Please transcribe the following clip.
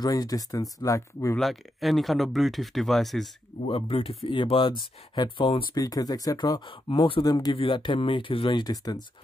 Range distance, like with like any kind of Bluetooth devices, Bluetooth earbuds, headphones, speakers, etc. Most of them give you that 10 meters range distance.